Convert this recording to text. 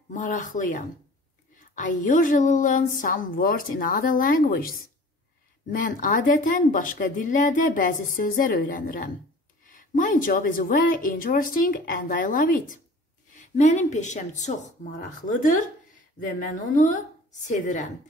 Maraqlıyam. I usually learn some words in other languages. Mən adətən başqa dillərdə bəzi sözlər öyrənirəm. My job is very interesting and I love it. Mənim peşəm çox maraqlıdır və mən onu sevirəm.